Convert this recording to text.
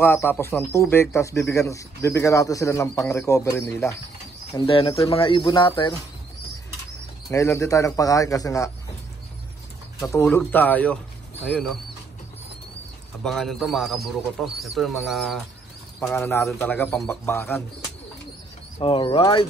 Tapos ng tubig, tapos bibigyan natin sila ng pang-recovery nila. And then ito yung mga ibon natin. Ngayon lang din tayo nagpakain kasi nga natulog tayo. Ayun, no. Abangan nyo to, mga kaburo ko to. Ito yung mga pangano natin talaga, pambakbakan. Alright.